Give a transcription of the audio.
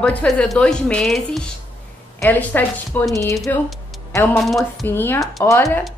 Acabou de fazer 2 meses. Ela está disponível. É uma mocinha, olha.